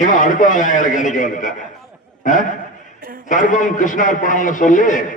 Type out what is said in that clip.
இவன் அடுத்த காயால கணிக்க வந்துட்டான். சர்வம் கிருஷ்ணார்ப்பணம்னு சொல்லி.